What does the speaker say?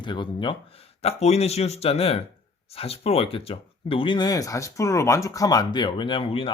되거든요. 딱 보이는 쉬운 숫자는 40%가 있겠죠. 근데 우리는 40%로 만족하면 안 돼요. 왜냐하면 우리는